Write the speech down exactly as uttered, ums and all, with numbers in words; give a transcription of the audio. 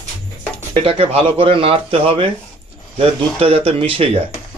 এটাকে ভালো করে নাড়তে হবে যাতে দুধটা যাতে মিশে যায়।